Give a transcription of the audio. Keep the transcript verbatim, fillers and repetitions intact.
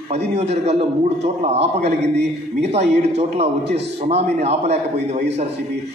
పది నియోజకవర్గాల్లో మూడు చోట్ల ఆపగలిగింది, మిగతా ఏడు చోట్ల వచ్చే సునామీని ఆపలేకపోయింది వైఎస్ఆర్సీపీ.